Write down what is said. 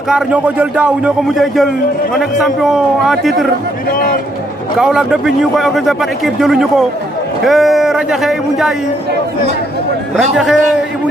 Dakar ñoo ko jël daaw, ñoo ko mujjee jël, ñoo nekk champion en titre. Kaolack depuis ñu koy organisé par équipe jëluñu ko. Radiakhé Ibou Ndiaye, Radiakhé Ibou.